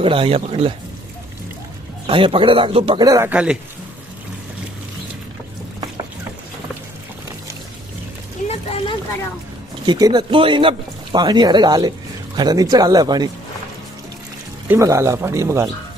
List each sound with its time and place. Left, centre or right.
0.0 s speech: right
2.0 s speech: right; by 3.5 s centre
8.5 s a sound: left
9.8 s speech: centre
14.7 s speech: centre